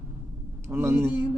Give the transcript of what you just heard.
Onna ni.